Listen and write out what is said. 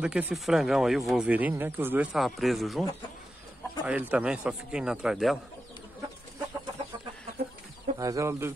Que esse frangão aí, o Wolverine, né? Que os dois estavam presos juntos. Aí ele também só fica indo atrás dela. Mas ela